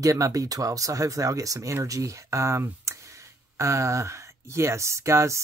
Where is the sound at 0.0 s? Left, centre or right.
Right.